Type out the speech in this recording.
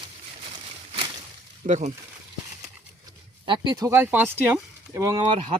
দেখুন, একটি থোকায় 5টি আম এবং আমার হাত।